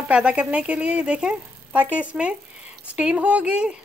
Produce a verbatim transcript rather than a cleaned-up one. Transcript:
पैदा करने के लिए। ये देखें, ताकि इसमें स्टीम होगी।